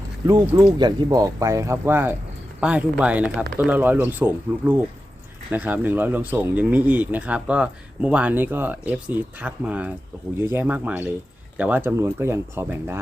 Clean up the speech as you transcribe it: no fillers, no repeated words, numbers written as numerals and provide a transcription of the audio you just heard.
ลูกๆอย่างที่บอกไปครับว่าป้ายทุกใบนะครับ ต้นละ100รวมส่งลูกๆนะครับ100รวมส่งยังมีอีกนะครับ ก็เมื่อวานนี้ก็ FC ทักมาโอ้โหเยอะแยะมากมายเลย แต่ว่าจำนวนก็ยังพอแบ่งได้